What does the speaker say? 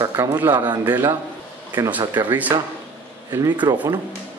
Sacamos la arandela que nos aterriza el micrófono.